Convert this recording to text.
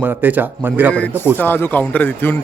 मातेच्या मंदिरापर्यंत पोहोचता. जो काउंटर आहे तिथून.